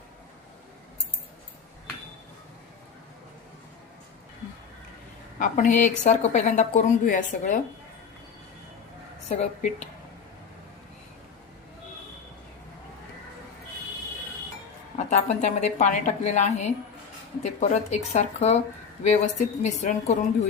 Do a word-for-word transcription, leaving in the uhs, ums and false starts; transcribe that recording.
आपण हे एकसारखं पहिल्यांदा करून घेऊया सगळं सगळं पीठ. आता आपण त्यामध्ये पाणी टाकलेलं आहे, ते परत एकसारखं व्यवस्थित मिश्रण करून घेऊया.